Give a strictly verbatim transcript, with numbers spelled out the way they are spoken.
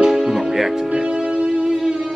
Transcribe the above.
We're gonna react to that.